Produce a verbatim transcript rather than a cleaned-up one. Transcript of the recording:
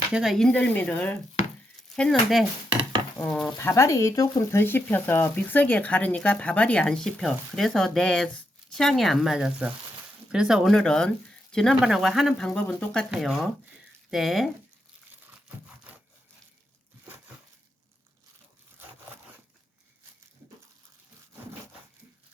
제가 인절미를 했는데 어, 밥알이 조금 덜 씹혀서 믹서기에 갈으니까 밥알이 안 씹혀. 그래서 내 취향에 안 맞았어. 그래서 오늘은 지난번하고 하는 방법은 똑같아요. 네.